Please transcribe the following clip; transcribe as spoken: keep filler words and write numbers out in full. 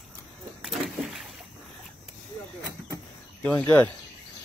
Doing good.